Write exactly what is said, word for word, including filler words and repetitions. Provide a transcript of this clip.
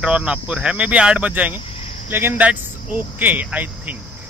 और नागपुर है, may be आठ बज जाएंगे, लेकिन that's okay I think.